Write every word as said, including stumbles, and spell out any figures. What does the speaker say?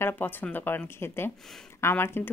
কারা পছন্দ করেন খেতে? আমার কিন্তু।